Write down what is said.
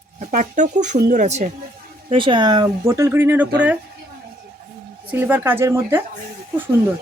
আর পাটটাও খুব সুন্দর আছে, বেশ বোটল গ্রিনের ওপরে সিলভার কাজের মধ্যে খুব সুন্দর।